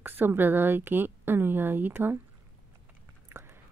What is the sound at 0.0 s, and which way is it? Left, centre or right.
Speech, right.